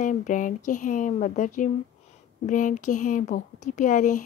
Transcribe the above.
Brand के हैं, mother rim brand के हैं, बहुत ही प्यारे हैं।